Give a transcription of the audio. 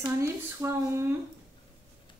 Un livre, soit on...